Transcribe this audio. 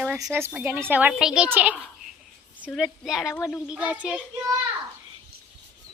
હવે સરસ મજાની સવાર થઈ ગઈ છે. સુરત દાડા પણ ઉગી ગયા છે.